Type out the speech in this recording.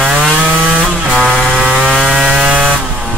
(no speech)